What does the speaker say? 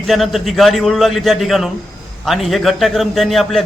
बघितल्यानंतर ती गाडी वळू लागली त्या ठिकाणून आणि हे घटनाक्रम त्यांनी आपल्या.